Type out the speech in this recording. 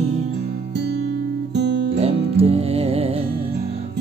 Lemte.